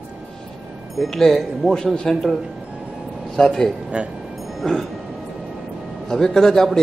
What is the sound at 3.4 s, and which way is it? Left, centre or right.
Speech, centre.